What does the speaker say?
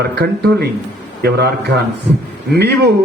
Controlling your organs. నీవు.